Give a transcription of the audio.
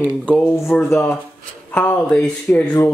And go over the holiday schedule.